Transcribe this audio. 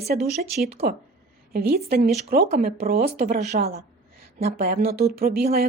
Дуже чітко. Відстань між кроками просто вражала. Напевно, тут пробігла.